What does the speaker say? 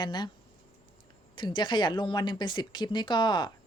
นะ ถึงจะขยันลงวันหนึ่งเป็น10คลิปนี่ก็